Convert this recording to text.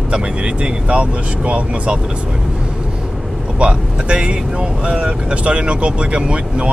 Também direitinho e tal, mas com algumas alterações. Opa, até aí não, a história não complica muito, não.